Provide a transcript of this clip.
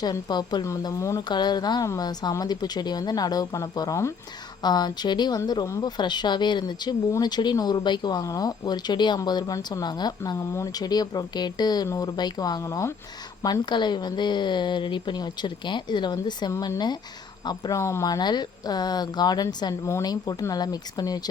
And purple இந்த 3 colour தான் நம்ம சாமந்தி பூ செடி வந்து நடவு பண்ண போகிறோம். செடி வந்து ரொம்ப ஃப்ரெஷ்ஷாகவே இருந்துச்சு. 3 செடி 100 ரூபாய்க்கு வாங்கினோம். ஒரு செடி 50 ரூபான்னு சொன்னாங்க. நாங்கள் 3 செடி அப்புறம் கேட்டு 100 ரூபாய்க்கு வாங்கினோம். மண் கலவை வந்து ரெடி பண்ணி வச்சுருக்கேன். இதில் வந்து செம்மண், அப்புறம் மணல், கார்டன் சாண்ட் மூணையும் போட்டு நல்லா மிக்ஸ் பண்ணி வச்சு.